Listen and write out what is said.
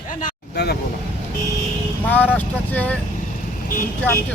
दादा बोला. महाराष्ट्राचे तुमचे आमचे.